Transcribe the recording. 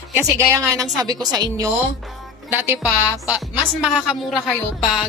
Kasi gaya nga ng sabi ko sa inyo, dati pa, mas makakamura kayo pag